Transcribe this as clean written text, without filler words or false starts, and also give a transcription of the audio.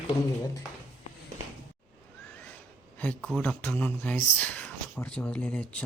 करून घेऊयात. हे good afternoon guys, दुपारचे वाजलेले.